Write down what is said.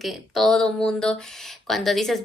Que todo mundo, cuando dices